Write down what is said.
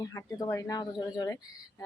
হাঁটতে তো পারি না অত জোরে জোরে।